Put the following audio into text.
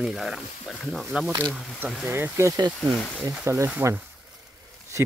Ni la gran puerca. No, la moto no alcance. Es que ese es tal vez, bueno. Si